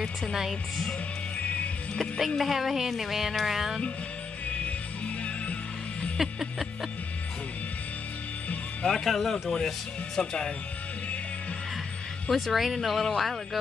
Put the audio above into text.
Tonight. Good thing to have a handyman around. I kind of love doing this sometimes. It was raining a little while ago.